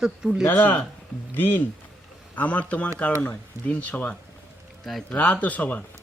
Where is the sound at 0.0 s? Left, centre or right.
Centre.